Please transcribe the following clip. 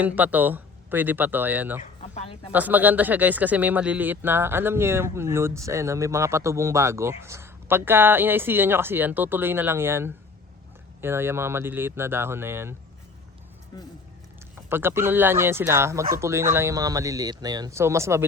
Pa to, pwede pa to, ayan oh. Ang pangit naman. Tapos maganda siya guys kasi may maliliit na, alam niyo yung nudes, ayan oh, may mga patubong bago. Pagka inaisiyan nyo kasi yan, tutuloy na lang yan. Yan oh, yung mga maliliit na dahon na yan. Pagka pinunla nyo yan sila, magtutuloy na lang yung mga maliliit na yan. So mas mabilis.